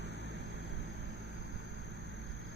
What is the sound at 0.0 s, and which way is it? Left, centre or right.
Vehicle, right.